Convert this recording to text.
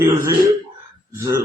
You see?